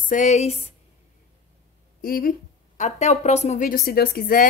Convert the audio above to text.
Vocês. E até o próximo vídeo, se Deus quiser.